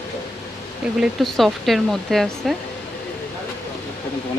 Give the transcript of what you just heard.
এগুলো একটু সফটের মধ্যে আছে। এটা কিন্তু।